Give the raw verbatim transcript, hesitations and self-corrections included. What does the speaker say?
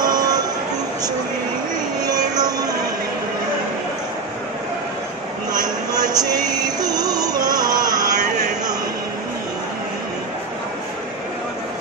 വാക്കു ചൊല്ലണം, നന്മ ചെയ്തു വാഴണം.